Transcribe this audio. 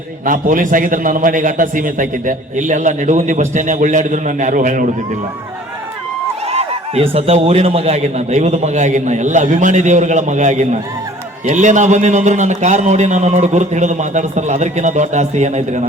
ನಾ ಪೊಲೀಸ್ ಆಗಿದ್ರೆ ನನ್ನ ಮನೆಗೆ ಆಟ ಸೀಮಿತ ಹಾಕಿದ್ದೆ. ಇಲ್ಲೆಲ್ಲ ನಿಡಗುಂದಿ ಬಸ್ ಸ್ಟ್ಯಾಂಡ್ ಉಳ್ಳಾಡಿದ್ರು ನನ್ನ ಯಾರೂ ಹೊಳೆ ನೋಡ್ತಿದ್ದಿಲ್ಲ. ಈ ಸದಾ ಊರಿನ ಮಗ ಆಗಿನ, ದೈವದ ಮಗ ಆಗಿನ, ಎಲ್ಲ ಅಭಿಮಾನಿ ದೇವರುಗಳ ಮಗ ಆಗಿನ. ಎಲ್ಲೇ ನಾ ಬಂದಿನಂದ್ರು ನನ್ನ ಕಾರ್ ನೋಡಿ, ನನ್ನ ನೋಡಿ ಗುರುತು ಹಿಡಿದು ಮಾತಾಡಿಸ್ತಾರಲ್ಲ, ಅದಕ್ಕಿಂತ ದೊಡ್ಡ ಆಸ್ತಿ ಏನೈತ್ರಿ?